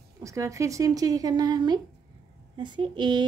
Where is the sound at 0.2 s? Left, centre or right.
Centre.